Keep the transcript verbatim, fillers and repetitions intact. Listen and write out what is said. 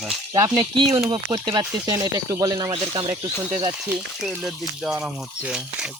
তা আপনি কি অনুভব করতে পারতেছেন, এটা একটু বলেন আমাদেরকে, আমরা একটু শুনতে চাচ্ছি। শরীরের দিক দিয়ে আরাম হচ্ছে।